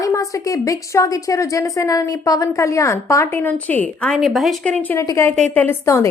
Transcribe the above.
Master కి big shock ఇచ్చారు జనసేనాని పవన్ కళ్యాణ్. పార్టీ నుంచి ఆయన్ని బహిష్కరించినట్టుగా అయితే తెలుస్తోంది.